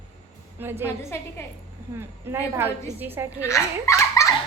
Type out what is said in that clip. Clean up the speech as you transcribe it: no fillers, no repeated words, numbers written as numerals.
म्हणजे माझ्यासाठी काय? नाही, भाऊजीसाठी.